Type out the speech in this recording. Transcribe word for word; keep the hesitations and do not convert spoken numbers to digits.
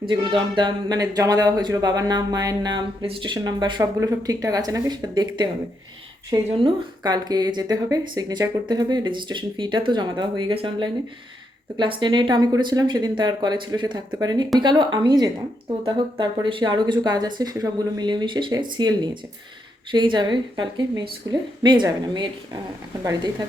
যেগুলো দম দাম মানে জমা দেওয়া হয়েছিল, বাবার নাম, মায়ের নাম, রেজিস্ট্রেশন নাম্বার, সবগুলো সব ঠিকঠাক আছে নাকি সেটা দেখতে হবে। সেই জন্য কালকে যেতে হবে, সিগনেচার করতে হবে। রেজিস্ট্রেশন ফিটা তো জমা দেওয়া হয়ে গেছে অনলাইনে। তো ক্লাস টেনে এটা আমি করেছিলাম, সেদিন তার কলেজ ছিল, সে থাকতে পারেনি। বিকালও আমিই যেতাম, তো তা হোক, তারপরে সে আরও কিছু কাজ আছে, সেসবগুলো মিলিয়ে মিশিয়ে সে সিএল নিয়েছে, সেই যাবে কালকে মেয়ের স্কুলে। মেয়ে যাবে না, মেয়ের এখন বাড়িতেই থাকবে।